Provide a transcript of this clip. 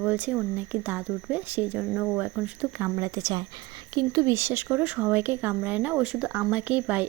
বলছে ওর নাকি দাঁত উঠবে, সেই জন্য ও এখন শুধু কামড়াতে চায়। কিন্তু বিশ্বাস করো, সবাইকে কামড়ায় না, ও শুধু আমাকেই পায়।